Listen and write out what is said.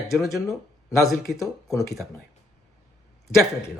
একজনের জন্য নাজিলকৃত কোনো কিতাব নয়, ডেফিনেটলি।